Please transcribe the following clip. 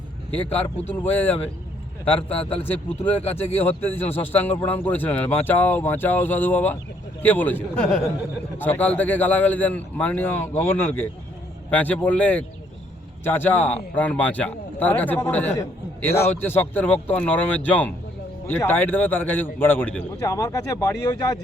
কে কার পুতুল বোঝা যাবে। তাহলে সেই পুতুলের কাছে গিয়ে হত্যা দিয়েছিলেন, ষষ্ঠাঙ্গ প্রণাম করেছিলেন, বাঁচাও বাঁচাও সাধু বাবা, কে বলেছিল? সকাল থেকে গালাগালি দেন মাননীয় গভর্নরকে, প্যাঁচে পড়লে চাচা প্রাণ বাঁচা, তার কাছে পড়ে যায়। এরা হচ্ছে শক্তের ভক্ত আর নরমের জম, যে টাইট দেবে তার কাছে গড়াগড়ি দেবে। বলছে আমার কাছে বাড়িও যা।